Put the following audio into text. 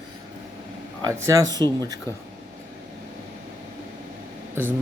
А ця сумочка з